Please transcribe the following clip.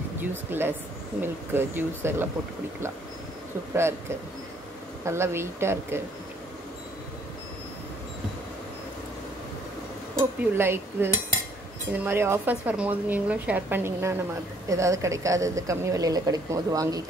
Juice class, milk juice எல்லாம் போட்டு குடிக்கலாம். சூப்பராக இருக்குது, நல்லா வெயிட்டாக இருக்குது. Hope you like this. இந்த மாதிரி ஆஃபர்ஸ் வரும்போது நீங்களும் ஷேர் பண்ணிங்கன்னா நம்ம ஏதாவது கிடைக்காதது கம்மி விலையில் கிடைக்கும் போது வாங்கி.